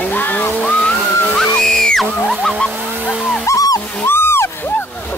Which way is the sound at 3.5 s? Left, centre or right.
Left.